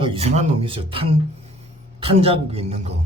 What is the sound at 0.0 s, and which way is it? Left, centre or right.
A man's voice, centre.